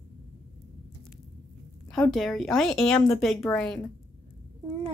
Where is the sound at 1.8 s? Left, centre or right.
Centre.